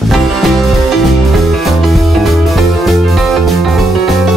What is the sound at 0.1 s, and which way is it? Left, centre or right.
Music, centre.